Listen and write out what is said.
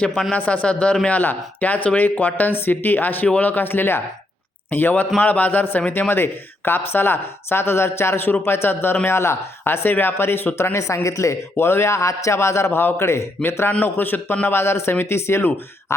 50 असा दर मिळाला. त्याचवेळी कॉटन सिटी अशी ओळख असलेल्या यवतमाळ बाजार समितीमध्ये कापसाला 7400 रुपयाचा दर मिळाला, असे व्यापारी सूत्रांनी सांगितले. वळूया आजच्या बाजार भावाकडे. मित्रांनो, कृषी उत्पन्न बाजार समिती सेलू.